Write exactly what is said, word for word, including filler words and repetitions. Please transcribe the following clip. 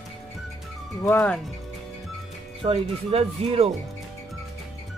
one. Sorry, this is a zero.